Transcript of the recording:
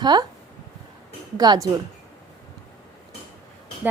গাজর।